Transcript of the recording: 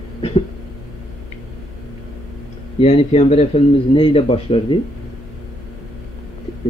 Yani Peygamber Efendimiz ne ile başlardı?